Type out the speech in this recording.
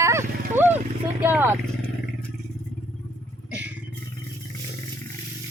อู้ สุดยอด